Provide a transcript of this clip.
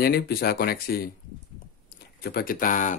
Ini bisa koneksi. Coba kita